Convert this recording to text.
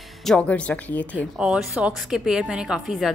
Joggers रख लिए थे। और सॉक्स के पेयर मैंने काफ़ी ज़्यादा।